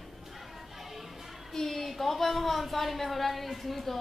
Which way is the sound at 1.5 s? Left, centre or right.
Centre.